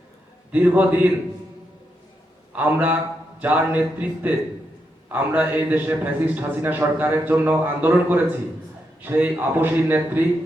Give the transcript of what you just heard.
দীর্ঘদিন আমরা যার নেতৃত্বে আমরা এই দেশে ফ্যাসিস্ট হাসিনা সরকারের জন্য আন্দোলন করেছি, সেই আপসীর নেত্রী।